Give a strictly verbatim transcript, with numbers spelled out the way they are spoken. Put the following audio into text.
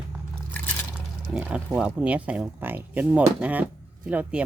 เนี่ยเอาถั่วพวกนี้ใส่ลงไป จนหมดนะฮะที่เราเตรียม